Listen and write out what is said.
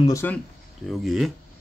것은 여기.